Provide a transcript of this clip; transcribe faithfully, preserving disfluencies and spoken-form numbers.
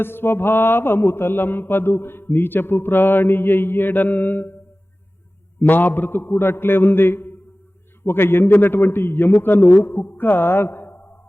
స్వభావము తలంపదు నీచపు ప్రాణి ఎయ్యడన్. మా బ్రతుకు కూడా అట్లే ఉంది. ఒక ఎండినటువంటి ఎముకను కుక్క.